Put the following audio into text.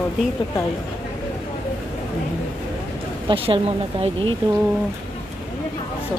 Dito tayo. Pasyal muna tayo dito. So,